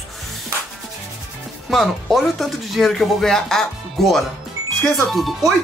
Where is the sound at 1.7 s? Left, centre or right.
Centre.